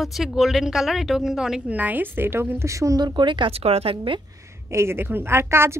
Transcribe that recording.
হচ্ছে golden colour, এটাও কিন্তু অনেক নাইস, এটাও কিন্তু সুন্দর করে কাজ করা থাকবে। এই যে দেখুন, আর কাজ।